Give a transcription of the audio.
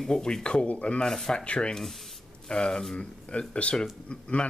What we'd call a manufacturing, a sort of